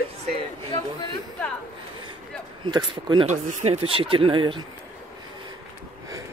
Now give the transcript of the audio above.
Он так спокойно разъясняет учитель, наверное.